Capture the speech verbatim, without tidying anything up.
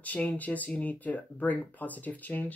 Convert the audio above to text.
Changes, you need to bring positive change.